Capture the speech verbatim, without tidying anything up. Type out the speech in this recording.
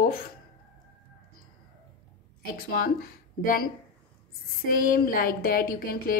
Of x one. Then same like that you can clear.